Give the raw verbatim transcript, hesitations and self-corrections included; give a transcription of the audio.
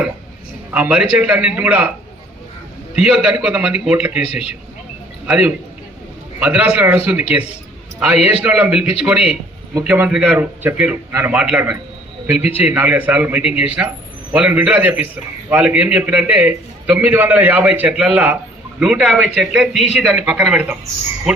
ఆ మర్రి చెట్లన్నింటిని కూడా తీయొద్దని కొంతమంది కోర్టుల కేసు వేసారు. అది మద్రాసులో నడుస్తుంది కేసు. ఆ వేసిన వాళ్ళని పిలిపించుకొని ముఖ్యమంత్రి గారు చెప్పారు నన్ను మాట్లాడమని. పిలిపించి నాలుగైదు సార్లు మీటింగ్ చేసిన వాళ్ళని విడ్రా చేపిస్తున్నా. వాళ్ళకి ఏం చెప్పినంటే తొమ్మిది వందల యాభై చెట్లల్లా నూట యాభై చెట్లే తీసి దాన్ని పక్కన పెడతాం.